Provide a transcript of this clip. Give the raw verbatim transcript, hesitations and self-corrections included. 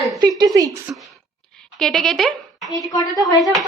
Fifty six কেটে কেটে। এই কটাতে হয়ে যাবে।